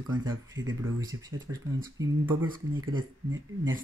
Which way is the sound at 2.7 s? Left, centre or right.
Right.